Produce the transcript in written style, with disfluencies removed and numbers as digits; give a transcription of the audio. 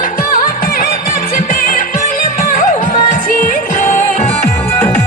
নাচবে ফুল মৌমাছি রে।